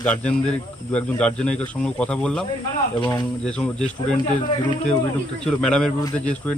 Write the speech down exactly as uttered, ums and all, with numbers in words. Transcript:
গার্জেনদের দু একজন গার্জেনের সঙ্গে কথা বললাম এবং যে সম- যে স্টুডেন্টের বিরুদ্ধে অভিযোগটা ছিল, ম্যাডামের বিরুদ্ধে যে স্টুডেন্ট।